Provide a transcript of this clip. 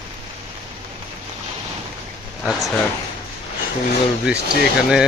আচ্ছা, সুন্দর বৃষ্টি এখানে।